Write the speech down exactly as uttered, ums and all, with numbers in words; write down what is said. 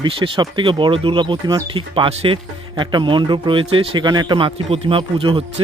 বিশ্বের সবথেকে বড় দুর্গা প্রতিমার ঠিক পাশে একটা মণ্ডপ রয়েছে, সেখানে একটা মাতৃ প্রতিমা পুজো হচ্ছে।